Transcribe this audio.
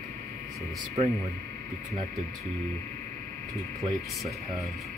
So the spring would be connected to two plates that have